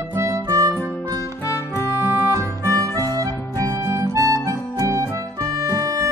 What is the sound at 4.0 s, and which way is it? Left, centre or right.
Music, right.